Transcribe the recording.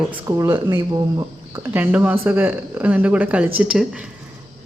School നീ പോകുമ്പോൾ 2 മാസമൊക്കെ നിന്റെ കൂടെ കളിച്ചിട്ട്.